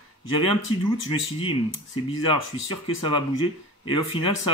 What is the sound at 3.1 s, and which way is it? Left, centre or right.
Speech, centre.